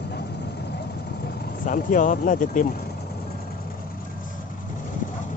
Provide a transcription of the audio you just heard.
3 เที่ยวครับน่าจะเต็ม